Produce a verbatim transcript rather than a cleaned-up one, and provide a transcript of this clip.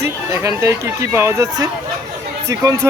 এখানটায় কি কি পাওয়া যাচ্ছে? চিকন।